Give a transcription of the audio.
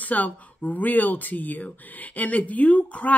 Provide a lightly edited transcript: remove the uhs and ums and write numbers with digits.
Yourself real to you. And if you cry